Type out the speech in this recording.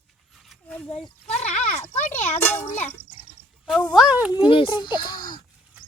போடுறா, போடுறியா? அப்படியே உள்ள. ஓ, 3 2.